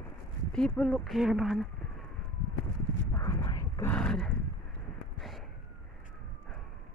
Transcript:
People, look here, man. Oh my God.